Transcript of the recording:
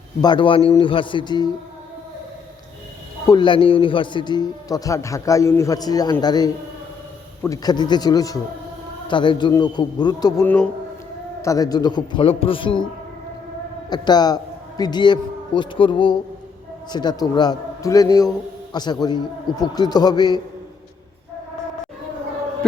Burdwan university, Kalyani university তথা ঢাকা ইউনিভার্সিটির আন্ডারে পরীক্ষা দিতে চলেছ, তাদের জন্য খুব গুরুত্বপূর্ণ, তাদের জন্য খুব ফলপ্রসূ একটা পিডিএফ পোস্ট করব, সেটা তোমরা তুলে নিও, আশা করি উপকৃত হবে।